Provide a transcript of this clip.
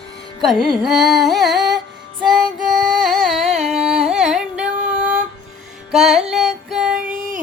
கள்ள சகடம் கலக்கழி.